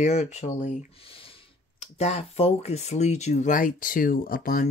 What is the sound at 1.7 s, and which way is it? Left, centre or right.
Speech, left.